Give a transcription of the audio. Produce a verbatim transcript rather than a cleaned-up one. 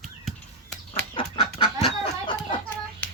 (no speech)